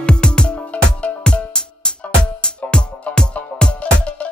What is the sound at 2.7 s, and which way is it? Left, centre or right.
Music, left.